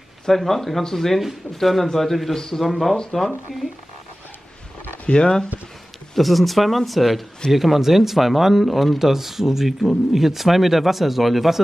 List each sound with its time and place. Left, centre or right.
0.3 s speech: centre
2.3 s speech: centre
3.1 s speech: centre
5.0 s speech: left
6.1 s speech: centre